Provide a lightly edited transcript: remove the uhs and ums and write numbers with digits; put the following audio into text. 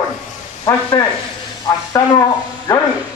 そして明日の夜。